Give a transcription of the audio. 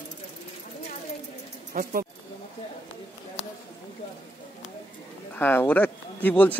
হ্যাঁ, ওরা কি বলছে?